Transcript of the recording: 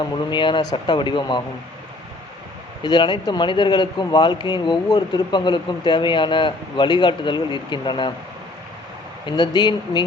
முழுமையான சட்ட வடிவமாகும். இதில் அனைத்து மனிதர்களுக்கும் வாழ்க்கையின் ஒவ்வொரு திருப்பங்களுக்கும் தேவையான வழிகாட்டுதல்கள் இருக்கின்றன. இந்த தீன் மிக.